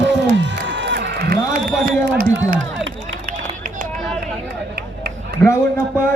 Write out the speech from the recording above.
राज पाटील यांना टिपला. Ground number.